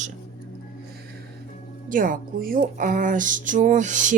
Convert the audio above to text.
Дякую. А що ще?